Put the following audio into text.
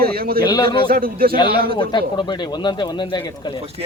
ಎಲ್ಲರನ್ನೂ ಒಟ್ಟಾಗಿ ಕೊಡಬೇಡಿ, ಒಂದೊಂದೇ ಒಂದೊಂದೇ ಎತ್ಕೊಳ್ಳಿ.